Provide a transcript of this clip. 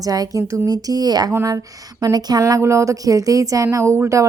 যায়, কিন্তু মিঠি এখন আর মানে খেলনাগুলো অত খেলতেই চায় না, ও উল্টা।